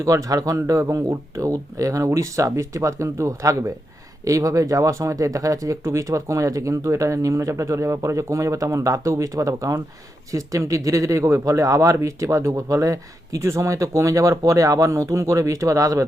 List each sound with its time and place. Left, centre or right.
0.0 s speech: right
5.8 s speech: right